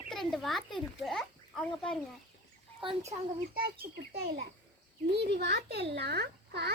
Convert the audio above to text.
ரெண்டு வாத்து இருக்கு. அங்க பாருங்க, கொஞ்சம் அங்க விட்டாச்சு குட்டையில. மீதி வாத்து எல்லாம்.